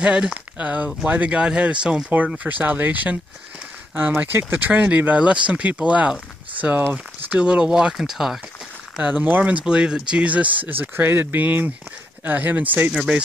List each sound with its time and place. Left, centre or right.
0.0 s speech: centre
7.2 s speech: right
8.0 s speech: centre
9.0 s speech: right
10.2 s speech: right
10.7 s speech: right